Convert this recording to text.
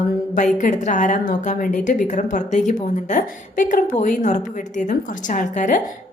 Bike എടുത്തിട്ട് ആരാന്ന് നോക്കാൻ വേണ്ടിയിട്ട് വിക്രം പുറത്തേക്ക് പോകുന്നുണ്ട്. വിക്രം പോയി എന്ന് ഉറപ്പ് വരുത്തിയതും കുറച്ച് ആൾക്കാർ